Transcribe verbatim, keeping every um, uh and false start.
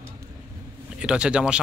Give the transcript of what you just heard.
এটা হচ্ছে জামার।